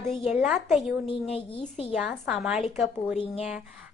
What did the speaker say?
அது எல்லாத்தையும் நீங்கள் ஈஸியாக சமாளிக்க போறீங்க.